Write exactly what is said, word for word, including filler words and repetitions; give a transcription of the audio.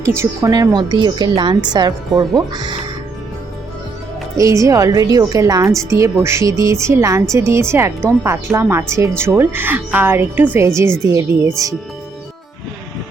কিছুক্ষণের মধ্যেই ওকে lunch serve করব। এই যে অলরেডি ওকে লাঞ্চ দিয়ে বসিয়ে দিয়েছি। লাঞ্চে দিয়েছি একদম পাতলা মাছের ঝোল আর একটু ভেজিস দিয়ে দিয়েছি।